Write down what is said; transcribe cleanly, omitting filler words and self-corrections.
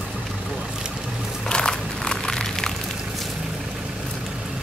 Poa.